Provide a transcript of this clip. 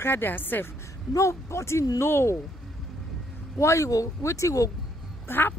Cry theirself. Nobody know wetin go happen.